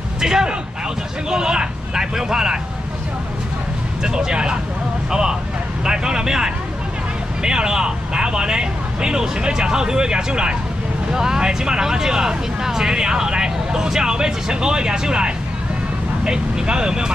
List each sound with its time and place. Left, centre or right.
0.2 s speech: centre
4.0 s speech: centre
5.9 s speech: centre